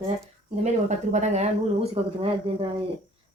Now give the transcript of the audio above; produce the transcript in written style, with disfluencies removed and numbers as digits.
இந்தமாரி ஒரு 10 ரூபா தாங்க நூல் ஊசி கோக்குதுங்க. இது இந்த.